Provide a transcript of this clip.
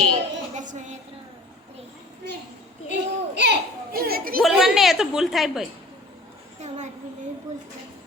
બોલવાનું નહીં, એ તો ભૂલ થાય ભાઈ. તમારું નહીં ભૂલ.